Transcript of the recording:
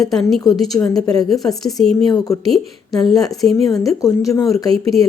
தண்ணி கொதித்து வந்த பிறகு ஃபஸ்ட்டு சேமியாவை கொட்டி நல்லா சேமியா வந்து கொஞ்சமாக ஒரு கைப்பிடி.